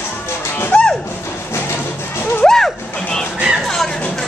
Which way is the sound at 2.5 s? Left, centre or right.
Centre.